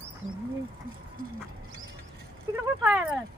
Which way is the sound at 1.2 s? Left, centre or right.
Right.